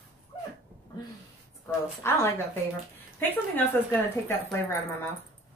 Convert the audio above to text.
It's gross. I don't like that flavor. Pick something else that's going to take that flavor out of my mouth.